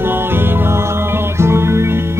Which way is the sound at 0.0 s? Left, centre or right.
Right.